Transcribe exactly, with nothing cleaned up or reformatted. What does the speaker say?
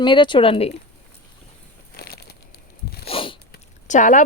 మీరే చూడండి, చాలా.